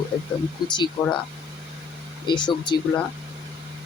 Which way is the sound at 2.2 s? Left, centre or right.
Centre.